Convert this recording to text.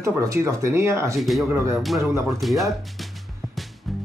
Pero sí los tenía, así que yo creo que una segunda oportunidad.